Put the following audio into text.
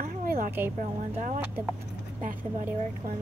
I don't really like April ones. I like the Bath & Body Works ones.